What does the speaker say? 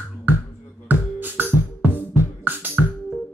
(no speech)